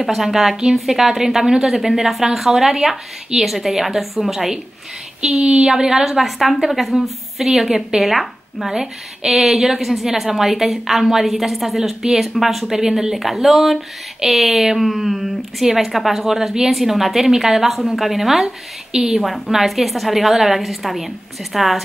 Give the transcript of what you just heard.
Pasan cada 15, cada 30 minutos, depende de la franja horaria, y eso te lleva. Entonces fuimos ahí. Y abrigaros bastante porque hace un frío que pela, ¿vale? Yo lo que os enseñé, las almohadillitas estas de los pies van súper bien del Decathlon. Si lleváis capas gordas bien, si no una térmica debajo nunca viene mal. Y bueno, una vez que ya estás abrigado, la verdad que se está bien, se está.